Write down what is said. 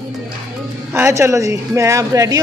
हाँ चलो जी, मैं अब रेडी।